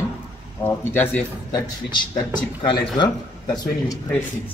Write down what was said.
It does have that rich, that deep color as well. That's when you press it.